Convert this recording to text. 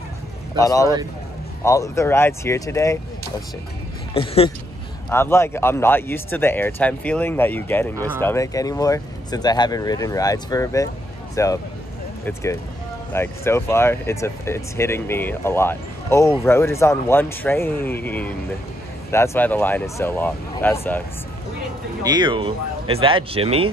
On all of the rides here today. Oh shit. I'm not used to the airtime feeling that you get in your stomach anymore since I haven't ridden rides for a bit. So it's good. Like so far, it's hitting me a lot. Oh, Road is on one train. That's why the line is so long. That sucks. Ew. Is that Jimmy?